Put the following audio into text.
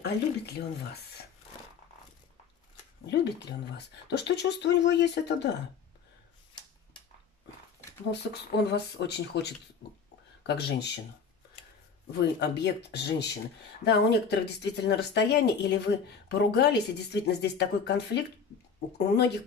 А любит ли он вас? Любит ли он вас? То, что чувство у него есть, это да. Но он вас очень хочет, как женщину. Вы объект женщины. Да, у некоторых действительно расстояние, или вы поругались, и действительно здесь такой конфликт. У многих.